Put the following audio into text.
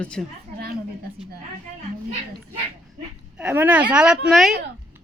মানে সালাদ নাই।